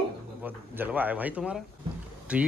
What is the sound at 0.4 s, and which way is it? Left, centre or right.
Speech, centre.